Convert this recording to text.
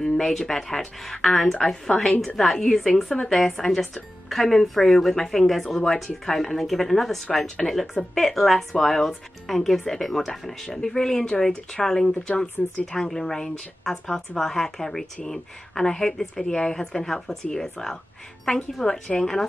Major bedhead, and I find that using some of this and just combing through with my fingers or the wide tooth comb and then give it another scrunch, and it looks a bit less wild and gives it a bit more definition. We've really enjoyed trialling the Johnson's Detangling range as part of our hair care routine, and I hope this video has been helpful to you as well. Thank you for watching, and I'll